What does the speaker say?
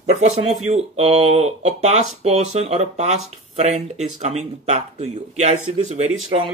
But for some of you, a past person or a past friend is coming back to you. Okay, I see this very strongly.